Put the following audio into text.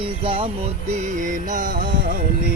Nizamuddin.